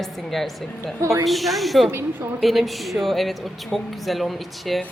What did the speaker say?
Gerçekten. Bak şu. Benim şu. Benim şu. Evet, o çok güzel onun içi.